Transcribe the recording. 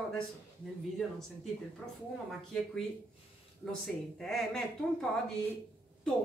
Adesso nel video non sentite il profumo, ma chi è qui lo sente. Metto un po' di.